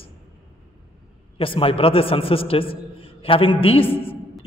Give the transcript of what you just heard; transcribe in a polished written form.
Yes, my brothers and sisters, having these